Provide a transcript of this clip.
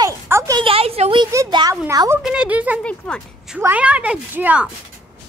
Okay guys, so we did that. Now we're gonna do something fun. Try not to jump.